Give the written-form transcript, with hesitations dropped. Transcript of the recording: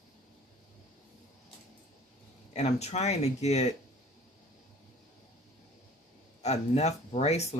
And I'm trying to get enough bracelet.